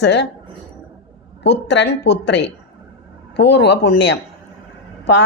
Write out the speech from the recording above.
പുത്രൻ പുത്രി, പൂർവപുണ്യം.